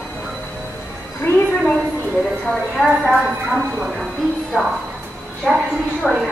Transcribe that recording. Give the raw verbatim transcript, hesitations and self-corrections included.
Please remain seated until the carousel has come to a complete stop. Check to be sure you